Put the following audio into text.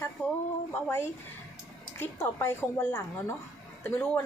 ครับผมเอาไว้ คลิปต่อไปคงวันหลังแล้วเนาะแต่ไม่รู้วัน